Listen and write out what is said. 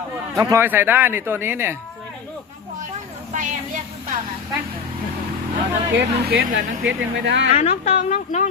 น้องพลอยใส่ได้นี่ตัวนี้เนี่ย ไปแอนเรียกหรือเปล่านะ น้องเกดน้องเกดเหรอน้องเกดยังไม่ได้ น้องตองน้องน้อง